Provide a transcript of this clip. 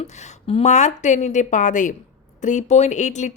Mark 10-ന്റെ പാതയും 3.8 litre.